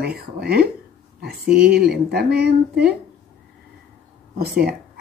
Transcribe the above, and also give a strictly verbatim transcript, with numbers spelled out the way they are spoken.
Dejo, ¿eh? Así lentamente. O sea,